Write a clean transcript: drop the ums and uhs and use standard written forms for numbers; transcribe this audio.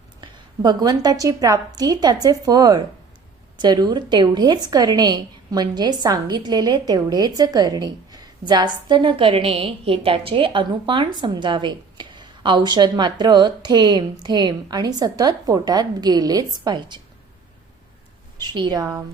भगवंताची प्राप्ती त्याचे फळ. जरूर तेवढेच करणे म्हणजे सांगितलेले तेवढेच करणे, जास्त न करणे हे त्याचे अनुपान समजावे. औषध मात्र थेंब थेंब आणि सतत पोटात गेलेच पाहिजे. श्रीराम.